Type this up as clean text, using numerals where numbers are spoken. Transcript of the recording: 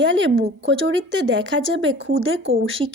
সিরিয়ালে মুখ্য চরিত্রে দেখা যাবে খুদে কৌশিকী।